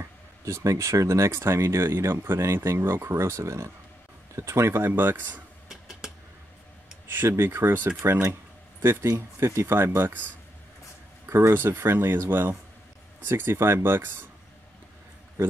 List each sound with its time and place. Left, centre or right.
0.5 s speech: right
5.7 s a sound: centre
7.1 s speech: right
9.9 s speech: right
11.2 s speech: right